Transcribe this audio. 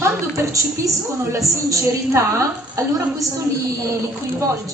Quando percepiscono la sincerità, allora questo li coinvolge.